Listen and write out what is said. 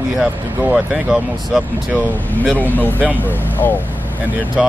We have to go, I think, almost up until middle November. Oh. And they're talking.